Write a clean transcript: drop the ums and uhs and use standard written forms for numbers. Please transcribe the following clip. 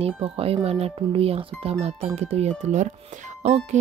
Pokoknya mana dulu yang sudah matang gitu ya dulur. Oke.